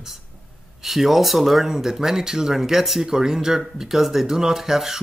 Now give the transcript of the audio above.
He also learned that many children get sick or injured because they do not have shoes.